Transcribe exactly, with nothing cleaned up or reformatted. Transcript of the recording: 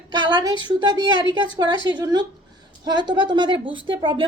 কালারের সুতা দিয়ে আরি কাজ করা, সেজন্য হয়তোবা তোমাদের বুঝতে প্রবলেম।